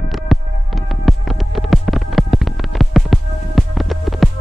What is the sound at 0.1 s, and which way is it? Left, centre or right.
Music, centre.